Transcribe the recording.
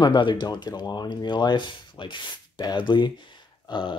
My mother don't get along in real life, like badly.